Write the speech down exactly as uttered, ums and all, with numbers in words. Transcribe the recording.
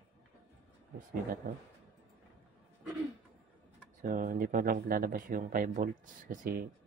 U S B ba to? So, hindi pa lang lalabas yung five volts kasi.